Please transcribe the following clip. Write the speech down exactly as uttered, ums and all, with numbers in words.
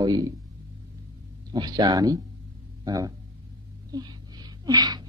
យអស្ចារ្យនេះបាទ។